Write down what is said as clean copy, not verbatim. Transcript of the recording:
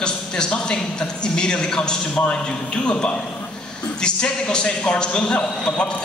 Because there's nothing that immediately comes to mind you can do about it. These technical safeguards will help, but what